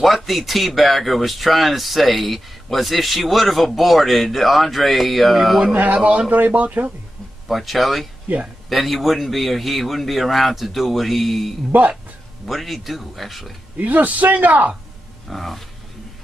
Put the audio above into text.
What the teabagger was trying to say was if she would have aborted Andre... We wouldn't have Andre Bocelli. Bocelli? Yeah. Then he wouldn't be around to do what he... But... What did he do, actually? He's a singer! Oh.